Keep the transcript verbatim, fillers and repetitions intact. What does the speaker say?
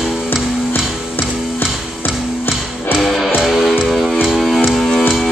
(no speech)